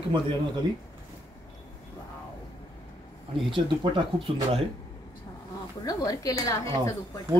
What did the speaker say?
मध्ये अनारकली. आणि ह्याच्यात दुपट्टा खूप सुंदर आहे. हा, पूर्ण वर्क केलेला आहे याचा दुपट्टा.